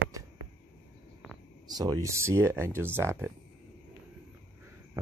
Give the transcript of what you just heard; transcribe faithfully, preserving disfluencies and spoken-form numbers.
So you see it and just zap it.